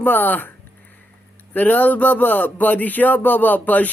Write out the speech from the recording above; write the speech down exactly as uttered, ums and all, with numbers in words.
Baba, Kral Baba, Padişah Baba, Paşa.